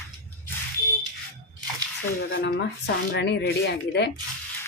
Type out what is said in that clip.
So ಇವಾಗ ನಮ್ಮ ಸಾಂಬ್ರಾಣಿ ready ಆಗಿದೆ.